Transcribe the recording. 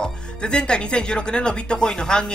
で、前回2016年のビットコインの半